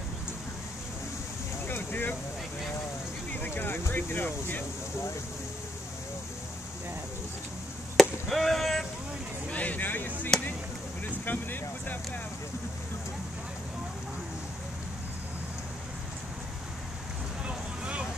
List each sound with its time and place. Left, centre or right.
1.7 s vehicle: left
3.4 s speech: left
8.0 s chop: centre
9.5 s a sound: left
11.1 s speech: left
17.5 s vehicle: right